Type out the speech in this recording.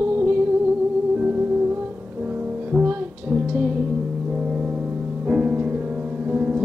You a brighter day.